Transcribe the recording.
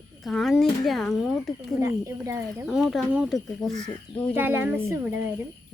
കാണുന്നില്ല, അങ്ങോട്ട്. ഇവിടെ വരും. അങ്ങോട്ട് അങ്ങോട്ടേക്ക് കുറച്ച് ദൂരെ. തലാമസ് ഇവിടെ വരും.